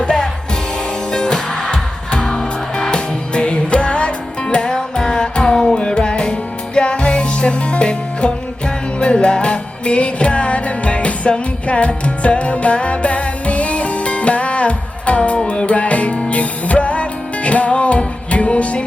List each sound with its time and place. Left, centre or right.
0.0 s music: left